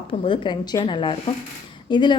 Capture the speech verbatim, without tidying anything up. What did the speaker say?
சாப்பிடும்போது க்ரன்ச்சியாக நல்லாயிருக்கும். இதில்.